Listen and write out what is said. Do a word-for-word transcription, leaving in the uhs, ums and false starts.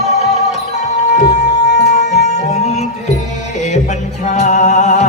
ผมเทพบัญชา